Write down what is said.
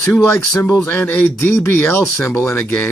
Two like symbols and a DBL symbol in a game.